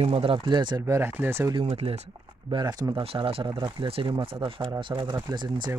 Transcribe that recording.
اليوم ضرب 3، البارح 3 واليوم 3. البارح في 18 شهر 10 ضرب 3، اليوم 19 شهر 10 ضرب 3. نساوي.